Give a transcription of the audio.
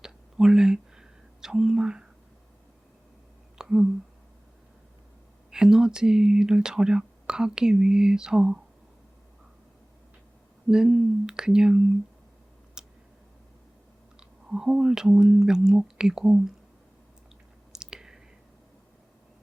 원래 정말 그 에너지를 절약하기 위해서는 그냥 허울 좋은 명목이고.